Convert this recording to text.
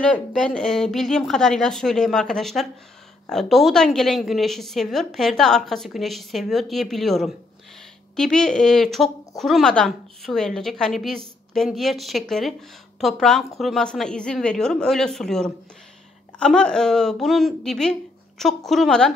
Ben bildiğim kadarıyla söyleyeyim arkadaşlar. Doğudan gelen güneşi seviyor, perde arkası güneşi seviyor diye biliyorum. Dibi çok kurumadan su verilecek. Hani ben diğer çiçekleri toprağın kurumasına izin veriyorum, öyle suluyorum. Ama bunun dibi çok kurumadan.